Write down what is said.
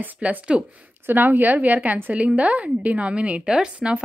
S plus 2. So now here we are cancelling the denominators. Now